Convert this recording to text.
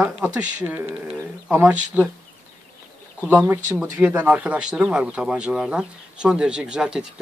Atış amaçlı kullanmak için modifiye eden arkadaşlarım var bu tabancalardan. Son derece güzel tetikler.